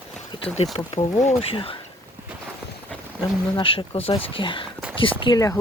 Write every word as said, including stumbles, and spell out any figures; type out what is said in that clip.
І туди по Поволжя. Там на наші козацькі кістки лягли.